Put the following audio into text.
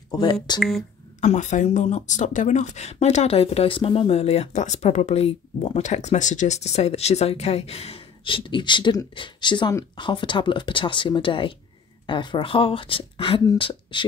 Of it. And my phone will not stop going off. My dad overdosed my mum earlier. That's probably what my text message is to say that she's okay. She didn't. She's on half a tablet of potassium a day for her heart, and she